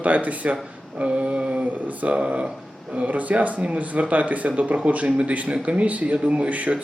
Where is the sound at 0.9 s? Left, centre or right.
Right.